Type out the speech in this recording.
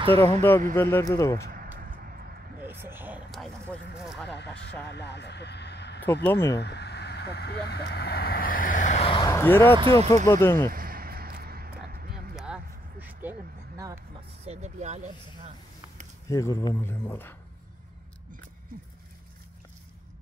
Tarafında biberlerde de var. Neyse her kaydan gözüm o kadar aşağı alır. Toplamıyor. Topluyorum da. Yere atıyorsun topladığını. Atmıyorum ya. Düştü elimden. Ne atması? Sen de bir alemsin ha. İyi kurban olayım valla.